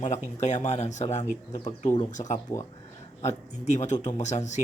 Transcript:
Malaking kayamanan sa langit na pagtulong sa kapwa at hindi matutumbasan.